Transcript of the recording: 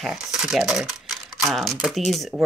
Packs together. But these were